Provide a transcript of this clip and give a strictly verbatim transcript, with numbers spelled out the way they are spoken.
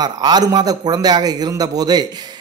ஆறு மாத குழந்தையாக இருந்தபோதே.